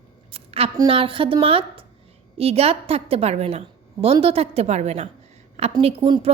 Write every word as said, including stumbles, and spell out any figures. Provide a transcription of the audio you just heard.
আপনার খাদমাত ইগাত থাকতে পারবে না, বন্ধ থাকতে পারবে না। আপনি কোন।